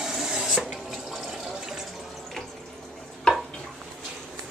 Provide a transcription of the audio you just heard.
(no speech)